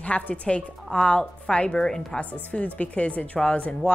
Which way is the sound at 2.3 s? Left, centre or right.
Left.